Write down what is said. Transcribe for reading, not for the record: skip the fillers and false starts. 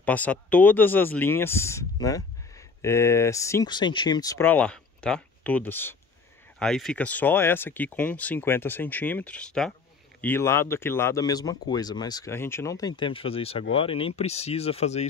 Passar todas as linhas, né? 5 centímetros para lá, tá? Todas. Aí fica só essa aqui com 50 centímetros, tá? E lá daquele lado a mesma coisa, mas a gente não tem tempo de fazer isso agora e nem precisa fazer isso.